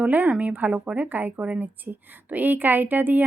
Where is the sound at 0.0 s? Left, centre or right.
Right.